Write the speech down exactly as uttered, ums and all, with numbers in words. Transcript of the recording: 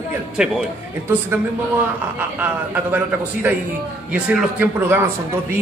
Bien. Sí, pues, obvio. Entonces también vamos a, a- a- a tocar otra cosita y, y en serio los tiempos nos daban, son dos discos.